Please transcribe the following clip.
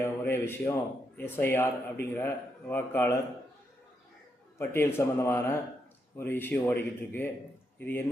ஒரே விஷயம் எஸ்ஐஆர் அப்படிங்கிற வாக்காளர் பட்டியல் சம்மந்தமான ஒரு இஷ்யூ ஓடிக்கிட்டு இருக்கு. இது என்ன?